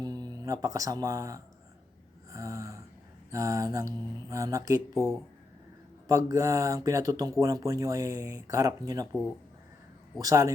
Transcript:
Napakasama ng nanakit po. Pag ang pinatutungkulan po niyo ay kaharap niyo na po, usalin.